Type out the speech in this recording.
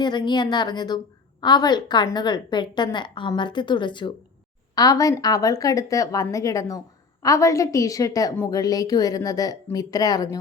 ഇറങ്ങിയെന്നറിഞ്ഞതും അവൾ കണ്ണുകൾ പെട്ടെന്ന് അമർത്തി തുടച്ചു. അവൻ അവൾക്കടുത്ത് വന്നു കിടന്നു. അവളുടെ ടീഷർട്ട് മുകളിലേക്ക് ഉയരുന്നത് മിത്ര അറിഞ്ഞു.